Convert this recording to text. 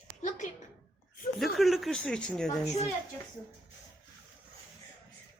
Look. Lıkır lıkır su için diyor Deniz'in. Bak şöyle yapacaksın.